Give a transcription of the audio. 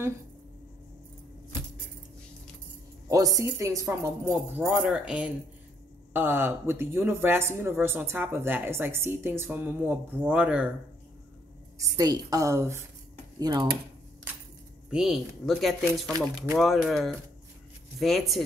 Or see things from a more broader and with the universe on top of that. It's like see things from a more broader state of, you know, being. Look at things from a broader vantage.